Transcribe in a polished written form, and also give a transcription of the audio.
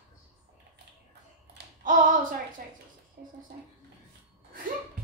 Oh, sorry.